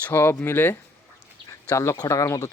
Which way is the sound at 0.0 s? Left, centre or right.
Left.